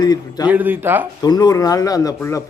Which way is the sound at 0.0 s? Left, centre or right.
Centre.